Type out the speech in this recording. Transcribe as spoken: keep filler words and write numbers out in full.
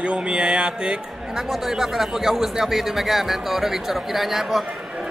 Jó, milyen játék. Én megmondtam, hogy befele fogja húzni, a védő meg elment a rövid sarok irányába.